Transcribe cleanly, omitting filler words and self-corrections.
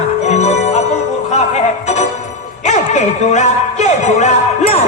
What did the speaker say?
आपण गोरखा है। ए केसुडा, केसुडा, ला।